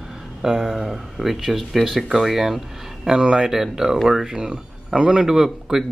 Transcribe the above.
which is basically an enlighted version. I'm gonna do a quick